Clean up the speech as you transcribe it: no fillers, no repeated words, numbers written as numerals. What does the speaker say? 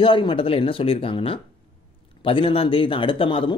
அதிகாரி மட்டத்தில் என்ன சொல்லியிருக்காங்கன்னா, 15ஆம் தேதி தான் அடுத்த மாதமும்.